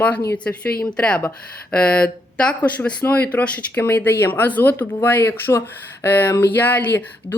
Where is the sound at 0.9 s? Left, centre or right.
Centre.